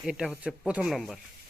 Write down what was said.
এটা হচ্ছে প্রথম নাম্বার।